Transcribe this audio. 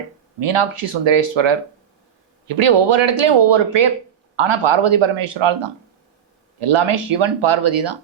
மீனாட்சி சுந்தரேஸ்வரர், இப்படி ஒவ்வொரு இடத்துலையும் ஒவ்வொரு பேர். ஆனால் பார்வதி பரமேஸ்வரால் தான் எல்லாமே. சிவன் பார்வதி தான்.